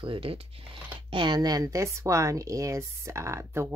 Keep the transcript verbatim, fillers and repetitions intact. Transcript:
Included. And then this one is uh, the